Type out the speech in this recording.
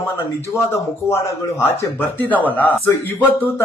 ನಿಜವಾದ ಮುಖವಾಡಗಳು ಆಚೆ ಬರ್ತಿದಾವಲ್ಲ. ಸೊ ಇವತ್ತು.